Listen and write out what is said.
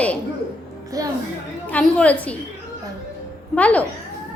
আমি করেছি ভালো।